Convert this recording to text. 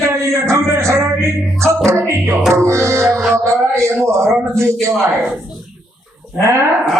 એને ખંભે ચડાવી ખપડી ગયો. એમ ન કહેવાય, એનું હરણ થયું કહેવાય. હે?